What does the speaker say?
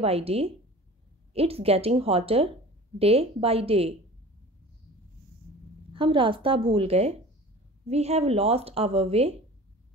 By day. It's getting hotter day by day. हम रास्ता भूल गए। We have lost our way.